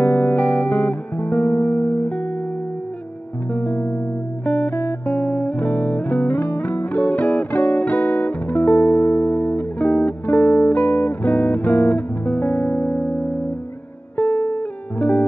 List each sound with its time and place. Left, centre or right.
0.0 s music: left
3.5 s music: left